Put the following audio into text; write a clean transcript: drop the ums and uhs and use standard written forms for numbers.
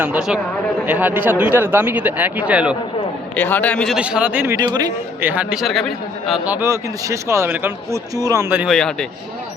দর্শক, এই হাড্ডিসার দুইটার দামই কিন্তু একই চাইলো। এই হাটে আমি যদি সারাদিন ভিডিও করি এই হাড্ডিসার গাভীর, তবেও কিন্তু শেষ করা যাবে না, কারণ প্রচুর আমদানি হয় এই হাটে।